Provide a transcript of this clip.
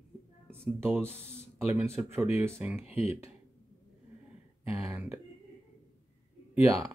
Those elements are producing heat. And yeah,